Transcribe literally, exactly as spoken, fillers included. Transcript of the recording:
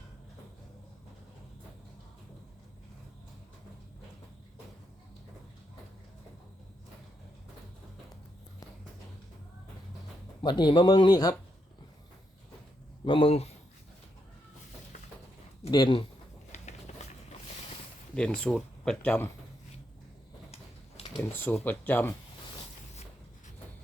บัดนี้มาเมืองนี่ครับ มาเมือง เด่น เด่นสูตรประจำ เด่นสูตรประจำ